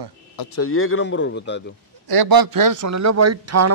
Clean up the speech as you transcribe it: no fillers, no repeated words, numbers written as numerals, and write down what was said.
अच्छा, ये एक नंबर और बता दो। एक बार फिर सुन लो भाई, 98।